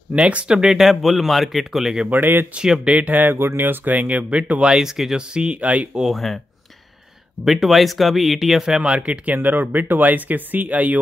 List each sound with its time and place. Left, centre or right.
0.1 s speech: right
0.5 s speech: centre
2.0 s speech: right
2.5 s speech: centre
2.9 s speech: right
4.8 s speech: centre
5.2 s speech: centre
6.0 s speech: centre
7.4 s speech: centre
8.8 s speech: right